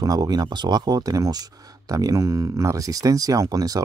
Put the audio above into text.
Una bobina paso bajo, tenemos también una resistencia, un condensador.